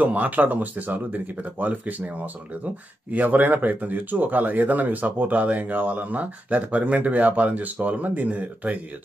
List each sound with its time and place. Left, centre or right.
0.0 s speech: right